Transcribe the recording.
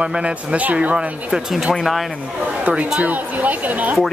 Minutes, and this year you're running 15:29 and 32:40.